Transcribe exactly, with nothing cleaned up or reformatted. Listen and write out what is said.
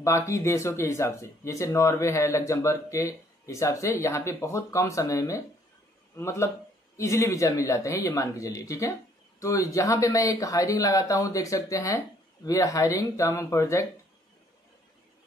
बाकी देशों के हिसाब से, जैसे नॉर्वे है, लग्जमबर्ग के हिसाब से यहाँ पे बहुत कम समय में मतलब इजीली वीजा मिल जाते हैं, ये मान के चलिए, ठीक है। तो यहाँ पे मैं एक हायरिंग लगाता हूँ, देख सकते हैं we are hiring term project।